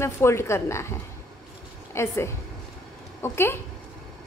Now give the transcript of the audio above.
Fold करना है ऐसे, ओके।